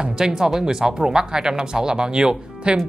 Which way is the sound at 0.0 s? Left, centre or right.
Centre.